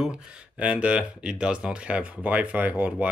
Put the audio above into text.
and it does not have Wi-Fi or